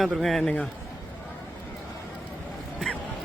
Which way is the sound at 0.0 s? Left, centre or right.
Centre.